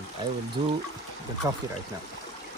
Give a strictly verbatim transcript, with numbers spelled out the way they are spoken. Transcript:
I will do the coffee right now.